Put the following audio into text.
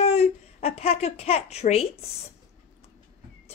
A pack of cat treats.